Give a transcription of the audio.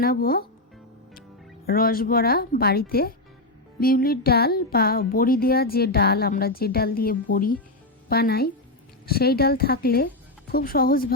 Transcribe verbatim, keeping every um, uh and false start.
বানাবো রসবড়া বাড়িতে। বিউলির ডাল বা বড়ি দেওয়া যে ডাল, আমরা যে ডাল দিয়ে বড়ি বানাই সেই ডাল থাকলে খুব সহজ।